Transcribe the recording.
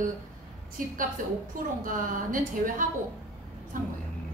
집값의 5%인가는 제외하고 산 거예요.